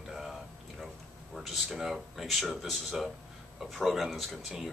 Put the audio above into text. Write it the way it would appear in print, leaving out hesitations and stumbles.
You know, we're just going to make sure that this is a program that's continue.